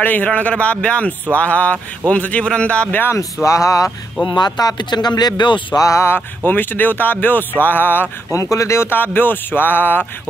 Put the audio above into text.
हिरण्यगर्भाभ्यां स्वाहा। ओम सचिवृंदाभ्यां स्वाहा। ओम माता पिचन कमलेभ्यो स्वाहा। ओम इष्ट देवताभ्यो स्वाहा। ओम कुल देवताभ्यो स्वाहा।